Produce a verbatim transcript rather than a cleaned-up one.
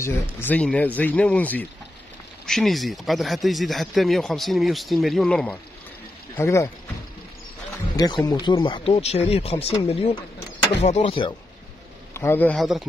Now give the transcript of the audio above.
زينة زينة ونزيد. شنو يزيد؟ قادر حتى يزيد حتى مية وخمسين مية وستين مليون normal هكذا. قال لكم موتور محطوط شاريه ب خمسين مليون بالفاتوره تاعو. هذا هضرت.